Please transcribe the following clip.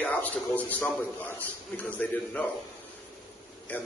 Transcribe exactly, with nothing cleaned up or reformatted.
Obstacles and stumbling blocks because they didn't know. And